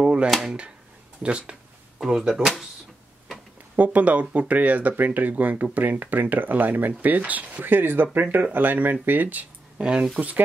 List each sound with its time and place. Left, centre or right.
0.0 s a sound: right
0.3 s speech: centre
1.2 s speech: right
2.0 s speech: centre
3.7 s speech: right
9.8 s speech: centre